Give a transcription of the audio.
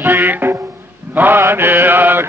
Hani.